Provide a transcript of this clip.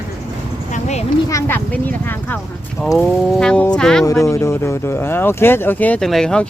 ทางแว่มันมีทางดำไปนี่แหละทางเข้าค่ะ โอ้ ทางหกช้าง โดย โดย โดย โอเค โอเค จังใดเฮา